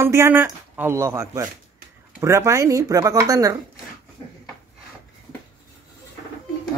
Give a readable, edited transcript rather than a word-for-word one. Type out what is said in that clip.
Pontianak. Allahu Akbar. Berapa ini? Berapa kontainer?